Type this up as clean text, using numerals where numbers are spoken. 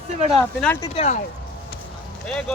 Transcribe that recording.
বেটা পেনাল্টিতে আয়।